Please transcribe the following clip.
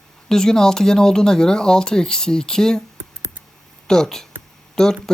Düzgün altıgen olduğuna göre 6 eksi 2 4. 4.